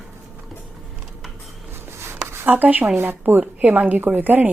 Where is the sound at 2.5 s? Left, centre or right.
Right.